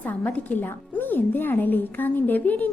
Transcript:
സമ്മതിക്കില്ല. നീ എന്തിനാണ് ലീകാങ്ങിന്റെ വീടിന്റെ